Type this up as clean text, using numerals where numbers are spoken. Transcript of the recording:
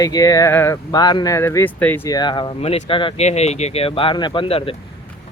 કે 12:20 થઈ છે. આ મનીષ કાકા કહે કે 12:15 થઈ.